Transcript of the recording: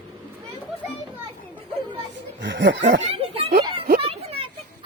Ben buradayım zaten. Uğraştık.